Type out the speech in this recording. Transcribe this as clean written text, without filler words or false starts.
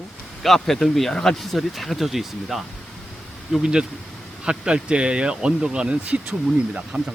카페 등등 여러 가지 시설이 잘 갖춰져 있습니다. 여기 이제 박달재에 언덕가는 시초문입니다. 감상.